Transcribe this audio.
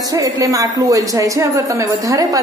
છે એટલે એમાં આટલું ઓઇલ જાય છે. અગર તમે વધારે